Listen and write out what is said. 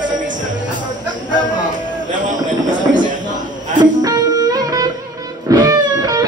Sa mixer. Tama.